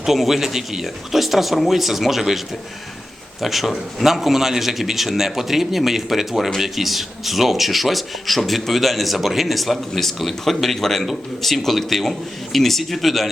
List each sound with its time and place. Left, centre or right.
0.0 s speech: centre
3.4 s speech: centre